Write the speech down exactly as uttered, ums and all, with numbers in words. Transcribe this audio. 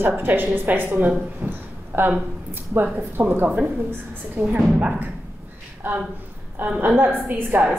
Interpretation is based on the um, work of Tom McGovern, who's sitting here in the back. Um, um, and that's these guys.